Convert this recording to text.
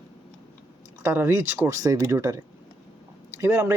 তারা রিচ করছে এই ভিডিওটারে। এবার আমরা